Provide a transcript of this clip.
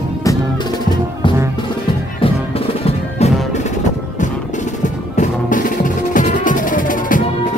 (no speech)